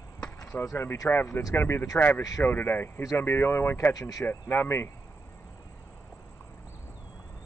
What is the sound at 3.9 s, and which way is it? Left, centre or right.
Speech, left.